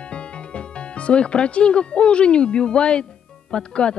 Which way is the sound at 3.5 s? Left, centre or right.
Left.